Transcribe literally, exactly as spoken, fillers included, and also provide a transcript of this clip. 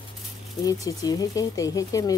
Hi chi chi he ke te he ke mi.